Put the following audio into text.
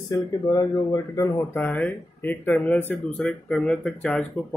Cell के द्वारा जो वर्क डन होता है एक टर्मिनल से दूसरे टर्मिनल तक चार्ज को।